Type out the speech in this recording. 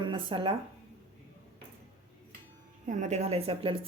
मसाला यामध्ये घालायचा आपल्याला.